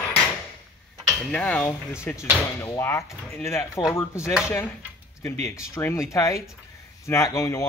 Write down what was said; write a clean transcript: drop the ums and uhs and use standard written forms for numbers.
And now this hitch is going to lock into that forward position. It's going to be extremely tight. It's not going to want